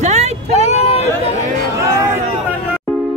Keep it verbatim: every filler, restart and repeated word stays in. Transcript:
Jai Telangana.